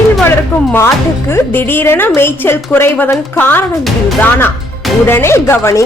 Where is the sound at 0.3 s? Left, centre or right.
Left.